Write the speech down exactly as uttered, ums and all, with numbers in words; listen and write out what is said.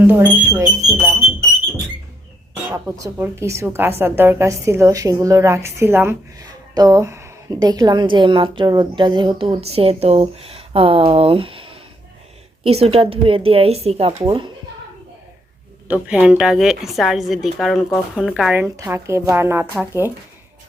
ধরে শুয়েছিলাম, কাপড় চোপড় কিছু কাচার দরকার ছিল, সেগুলো রাখছিলাম। তো দেখলাম যে মাত্র রোদটা যেহেতু উঠছে, তো কিছুটা ধুয়ে দিয়ে আইছি কাপড়। তো ফ্যানটা আগে চার্জে দিই, কারণ কখন কারেন্ট থাকে বা না থাকে।